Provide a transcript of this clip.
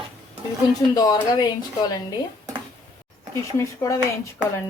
ఇవి కొంచెం దోరగా వేయించుకోవాలండి. కిష్మిష్ కూడా వేయించుకోవాలండి.